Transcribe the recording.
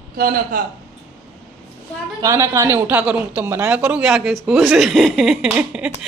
खाना खा, खाना खाने उठा करूँ, तुम बनाया करोगे आके स्कूल से।